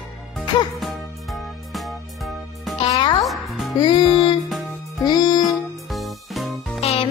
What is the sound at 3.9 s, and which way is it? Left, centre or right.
Music, centre.